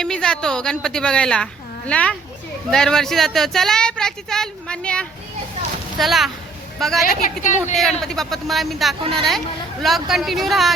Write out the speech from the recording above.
मी जातो गणपती बघायला ना, दरवर्षी जातो. चला ए प्राची, चल मान्या, चला. बघा आता किती किती मोठे गणपती बाप्पा तुम्हाला मी दाखवणार आहे. ब्लॉग कंटिन्यू राहा.